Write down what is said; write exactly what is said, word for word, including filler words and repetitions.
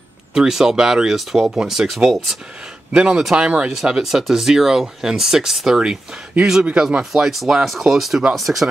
Three cell battery is twelve point six volts. Then on the timer, I just have it set to zero and six thirty. Usually because my flights last close to about six and a